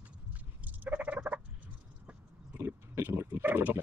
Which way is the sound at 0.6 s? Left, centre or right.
Right.